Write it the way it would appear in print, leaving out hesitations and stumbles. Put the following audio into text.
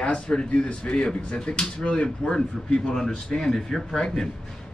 Asked her to do this video because I think it's really important for people to understand if you're pregnant.